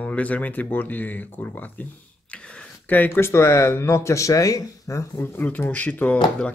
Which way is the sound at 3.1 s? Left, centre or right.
Left.